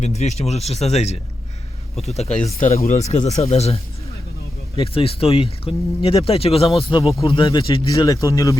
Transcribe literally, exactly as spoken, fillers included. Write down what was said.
Wiem, dwieście, może trzysta zejdzie. Bo tu taka jest stara góralska zasada, że jak coś stoi, tylko nie deptajcie go za mocno, bo kurde, wiecie, dieselek to on nie lubi.